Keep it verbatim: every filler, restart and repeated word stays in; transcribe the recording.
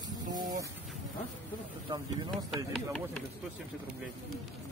сто, там девяносто, здесь на восемьдесят, сто семьдесят рублей.